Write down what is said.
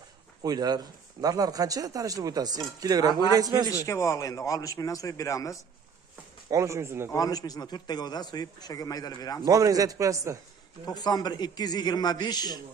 Qo'ylar narxlari qancha, tanishtirib o'tasiz? Endi kilogramm o'ylaysizmi? Kelishga bog'liq endi 60 mingdan so'yib beramiz. 60 ming so'mdan. 60 ming so'mdan to'rtta gavda so'yib, o'shaga maydalab beramiz. Nomeringizni aytib qo'yasizda. 91 225.